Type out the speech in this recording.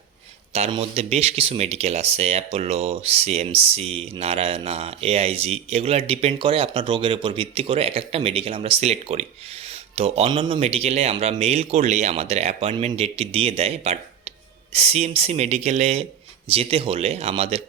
তার মধ্যে বেশ কিছু মেডিকেল আছে, অ্যাপোলো, সিএমসি, নারায়ণা, এআইজি। এগুলো ডিপেন্ড করে আপনার রোগের উপর ভিত্তি করে এক একটা মেডিকেল আমরা সিলেক্ট করি। তো অন্যান্য মেডিকেলে আমরা মেইল করলেই আমাদের অ্যাপয়েন্টমেন্ট ডেটটি দিয়ে দেয়, বাট সিএমসি মেডিকেলে যেতে হলে আমাদের।